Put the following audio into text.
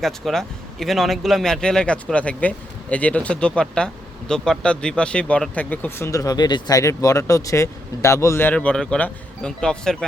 কাজ করা, ইভেন অনেকগুলো ম্যাটেরিয়ালের কাজ করা থাকবে। এই যে এটা হচ্ছে দোপাট্টা, দোপাট্টা দুই পাশেই বর্ডার থাকবে খুব সুন্দরভাবে। এটা সাইডের বর্ডারটা হচ্ছে ডাবল লেয়ারের বর্ডার করা এবং টপসের।